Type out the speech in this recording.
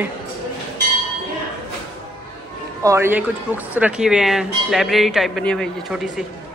और ये कुछ बुक्स रखी हुई हैं, लाइब्रेरी टाइप बनी हुई है ये छोटी सी।